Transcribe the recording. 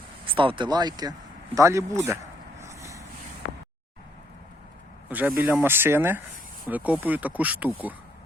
Ставте лайки. Далі буде. Вже біля машини викопую таку штуку.